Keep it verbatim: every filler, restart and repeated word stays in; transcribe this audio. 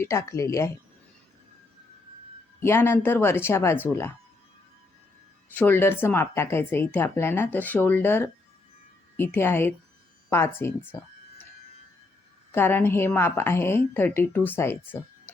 टाकलेली आहे. यानंतर वरच्या बाजूला शोल्डरचं माप टाकायचं इथे आपल्याला. तर शोल्डर इथे आहेत पाच इंच, कारण हे माप आहे थर्टी टू साईजचं.